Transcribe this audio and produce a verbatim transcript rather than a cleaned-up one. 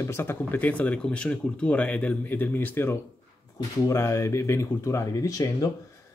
Sempre stata competenza delle commissioni cultura e del, e del Ministero Cultura e Beni Culturali, via dicendo.